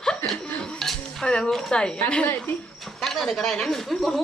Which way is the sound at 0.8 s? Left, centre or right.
Centre.